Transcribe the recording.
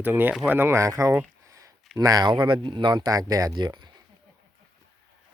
ตรงนี้เพราะว่าน้องหมาเขา หนาวก็มานอนตากแดดอยู่